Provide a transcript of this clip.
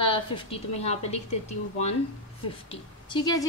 50, तो मैं यहाँ पे लिख देती हूँ 150, ठीक है जी।